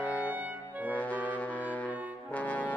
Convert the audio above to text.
(no speech)